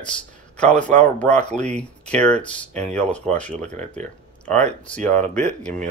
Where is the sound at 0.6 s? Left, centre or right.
Centre.